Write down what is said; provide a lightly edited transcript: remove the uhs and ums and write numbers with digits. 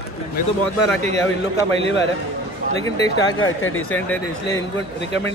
मैं तो बहुत बार आके गया हूँ, इन लोग का पहली बार है, लेकिन टेस्ट आके अच्छा डिसेंट है, इसलिए इनको रिकमेंड।